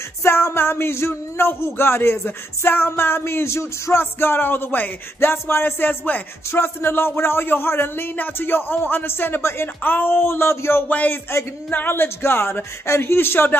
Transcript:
Sound mind means you know who God is. Sound mind means you trust God all the way. That's why it says what? Trust in the Lord with all your heart and lean not to your own understanding, but in all of your ways acknowledge God, and he shall